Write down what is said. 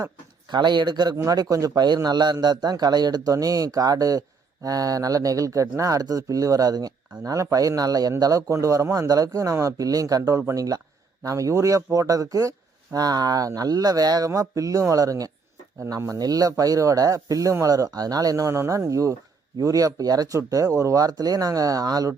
களை எடுக்கிறதுக்கு முன்னாடி கொஞ்சம் பயிர் நல்லா இருந்தால் தான் களை எடுத்தோன்னே காடு நல்லா நெகிழ் கட்டினா அடுத்தது பில்லு வராதுங்க. அதனால் பயிர் நல்லா எந்த அளவுக்கு கொண்டு வரோமோ அந்த அளவுக்கு நம்ம பில்லையும் கண்ட்ரோல் பண்ணிக்கலாம். நம்ம யூரியா போட்டதுக்கு நல்ல வேகமாக பில்லும் வளருங்க. நம்ம நெல்லை பயிரோட பில்லும் வளரும். அதனால் என்ன பண்ணோம்னா யூரியா இறச்சி விட்டு ஒரு வாரத்துலேயே நாங்கள் ஆள் விட்டு.